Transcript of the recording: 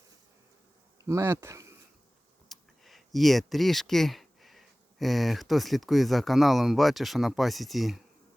Мед є трішки. Хто слідкує за каналом, бачить, що на пасіці.